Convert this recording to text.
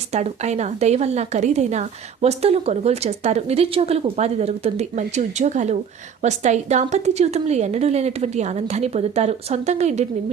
ఆయన దయ వలన ఖరీదైన వస్తువులు కొనుగోలు చేస్తారు. నిరుద్యోగులకు ఉపాధి దొరుకుతుంది. మంచి ఉద్యోగాలు వస్తాయి. దాంపత్య జీవితంలో ఎన్నడూ లేనటువంటి ఆనందాన్ని పొందుతారు. సొంతంగా ఇంటిని